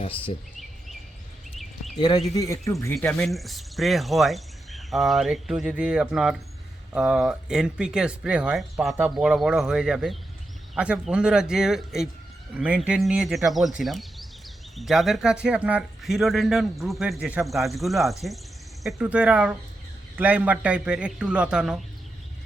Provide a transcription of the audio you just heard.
আসছে। এরা যদি একটু ভিটামিন স্প্রে হয় আর একটু যদি আপনার এনপিকে স্প্রে হয়, পাতা বড় বড় হয়ে যাবে। আচ্ছা বন্ধুরা, যে এই মেনটেন নিয়ে যেটা বলছিলাম, যাদের কাছে আপনার ফিলোডেন্ড্রন গ্রুপের যেসব গাছগুলো আছে, একটু তো এরা ক্লাইম্বার টাইপের, একটু লতানো।